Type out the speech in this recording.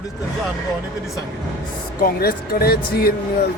त्यांच्या अनुभवाने त्यांनी सांगितलं. काँग्रेसकडेच ही.